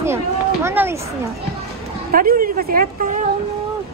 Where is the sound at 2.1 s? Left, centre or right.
Right.